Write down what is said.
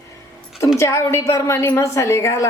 तुमच्या आवडीप्रमाणे मसाले घाला.